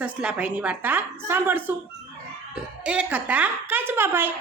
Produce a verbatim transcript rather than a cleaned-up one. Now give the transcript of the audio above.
સસલાભાઈની વાર્તા સાંભળશું. એક હતા કાચબાભાઈ.